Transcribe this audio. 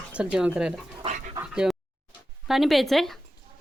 चल जेवण करायला. जेवण पाणी प्यायचं आहे.